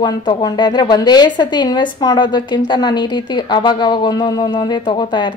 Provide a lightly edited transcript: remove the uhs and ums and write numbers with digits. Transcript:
ಒಂದು ತೊಗೊಂಡೆ. ಅಂದರೆ ಒಂದೇ ಸತಿ ಇನ್ವೆಸ್ಟ್ ಮಾಡೋದಕ್ಕಿಂತ ನಾನು ಈ ರೀತಿ ಅವಾಗವಾಗ ಒಂದೊಂದೊಂದೊಂದೇ ತೊಗೋತಾ ಇರ್ತೀನಿ.